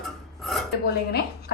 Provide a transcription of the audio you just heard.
ഇതുപോലെ ഇങ്ങനെ.